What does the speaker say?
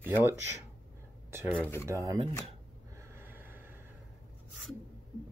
Yelich, Terror of the Diamond.